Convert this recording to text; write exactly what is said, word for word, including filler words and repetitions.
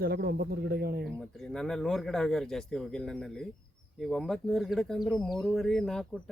ಎಲ್ಲ ಕಡೆ ಒಂಬತ್ತು ನೂರು ಗಿಡ ಆಗ್ಯಾವ ಈಗ. ಮತ್ತು ರೀ ನನ್ನಲ್ಲಿ ನೂರು ಗಿಡ ಹೋಗ್ಯಾರ, ಜಾಸ್ತಿ ಹೋಗಿಲ್ಲ ನನ್ನಲ್ಲಿ. ಈಗ ಒಂಬತ್ತು ನೂರು ಗಿಡಕ್ಕೆ ಅಂದ್ರೆ ಮೂರುವರೆ ನಾಲ್ಕು.